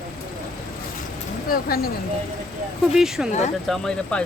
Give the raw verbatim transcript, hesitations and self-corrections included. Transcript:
খুবই সুন্দর। এটা জামা, এটা।